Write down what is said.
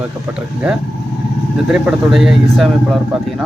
வைக்கப்பட்டிருக்குங்க. இந்த திரைப்படத்துடைய இசையமைப்பாளர் பார்த்தீங்கன்னா